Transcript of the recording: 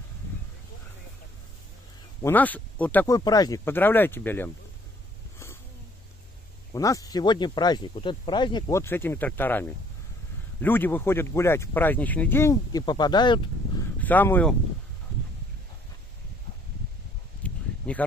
У нас вот такой праздник. Поздравляю тебя, Лен. У нас сегодня праздник. Вот этот праздник вот с этими тракторами. Люди выходят гулять в праздничный день и попадают в самую нехорошую.